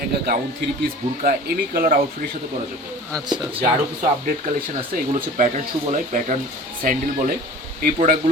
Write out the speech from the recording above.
Gown, three piece, burqa, any colour আউটফিটের সাথে করা যাবে। আচ্ছা। যে আরো কিছু আপডেট কালেকশন আছে, এগুলো হচ্ছে প্যাটার্ন শু বলে, প্যাটার্ন স্যান্ডেল বলে। এই প্রোডাক্টগুলো।